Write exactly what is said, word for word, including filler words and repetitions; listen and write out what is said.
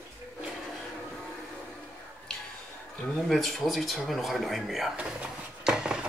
Dann nehmen wir jetzt vorsichtshalber noch ein Ei mehr.